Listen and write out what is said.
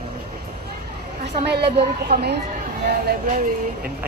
Sa may library po kami. Yeah, library. And